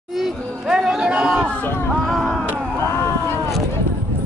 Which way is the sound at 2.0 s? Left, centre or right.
Centre.